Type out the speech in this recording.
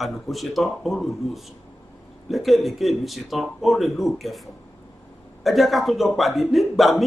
Àlùkò ṣetán, ó rèlú Òsùn. Lékèlékè mi ṣetán, ó rèlú Kẹfọ̀n. Ẹ jẹ́ ká tó jọ pàdé nígbà míì.